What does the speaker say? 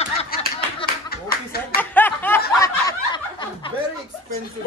Okay, sir. Very expensive.